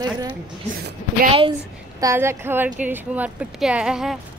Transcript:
Guys ताज़ा खबर, गिरीश कुमार पिट के आया है।